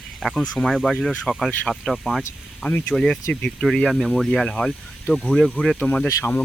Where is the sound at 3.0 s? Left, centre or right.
Centre.